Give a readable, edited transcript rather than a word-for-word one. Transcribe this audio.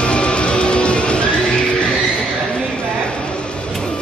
(no speech)